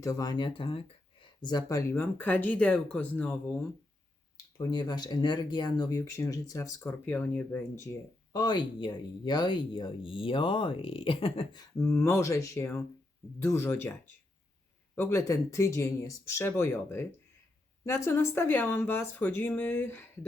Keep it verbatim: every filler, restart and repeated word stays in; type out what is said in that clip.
Medytowania, tak? Zapaliłam kadzidełko znowu, ponieważ energia nowiu księżyca w Skorpionie będzie oj, oj, oj, oj, oj. Może się dużo dziać. W ogóle ten tydzień jest przebojowy. Na co nastawiałam Was? Wchodzimy do